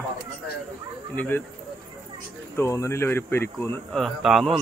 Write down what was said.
എനിക്ക് തോന്നണില്ല ഇവര് പെരുക്കൂന്ന്. താന്നു.